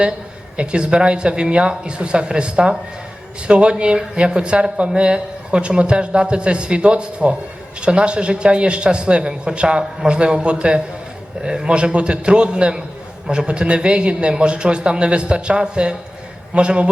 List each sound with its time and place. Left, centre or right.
0.5 s speech: centre